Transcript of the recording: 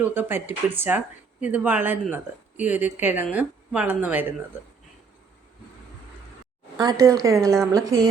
ഒക്കെ പറ്റിപ്പിടിച്ചാൽ ഇത് വളരുന്നത്, ഈ ഒരു കിഴങ്ങ് വളർന്നു വരുന്നത്. ആട്ടുകൽ കിഴങ്ങെല്ലാം നമ്മൾ ക്ലീൻ.